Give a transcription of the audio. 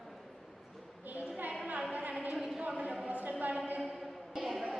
Aged ആയിട്ടുള്ള ആൾക്കാരാണെങ്കിലും ഇപ്പോൾ ഉണ്ടല്ലോ പോസ്റ്റൽ ബാലറ്റ്.